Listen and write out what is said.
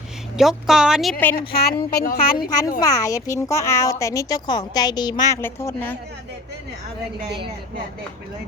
ยกกอนี่เป็นพันเป็นพันพันฝ่ายพินก็เอา แต่นี่เจ้าของใจดีมากเลยโทษนะ เด็ดเนี่ยเอาแดงๆเนี่ยเด็ดไปเลย